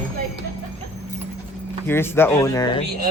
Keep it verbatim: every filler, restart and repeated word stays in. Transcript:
Here's the owner.